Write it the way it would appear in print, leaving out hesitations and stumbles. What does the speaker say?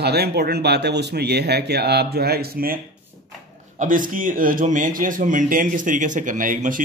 ज़्यादा इंपॉर्टेंट बात है वो इसमें यह है कि आप जो है इसमें अब इसकी जो मेन चीज़ है इसको मेंटेन किस तरीके से करना है। एक मशीन।